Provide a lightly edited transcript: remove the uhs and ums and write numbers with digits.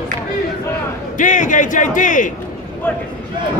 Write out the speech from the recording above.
Dig, AJ, dig.